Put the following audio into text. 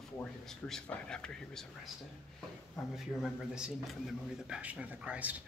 Before he was crucified, after he was arrested. If you remember the scene from the movie The Passion of the Christ.